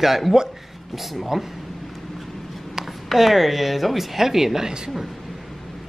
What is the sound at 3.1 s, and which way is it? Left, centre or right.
Speech, centre.